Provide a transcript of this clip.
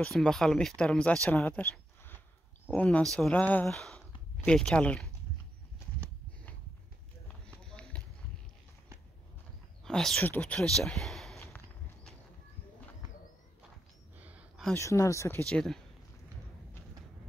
Dursun bakalım iftarımızı açana kadar. Ondan sonra belki alırım. Az şurada oturacağım. Ha şunları sökeceğim.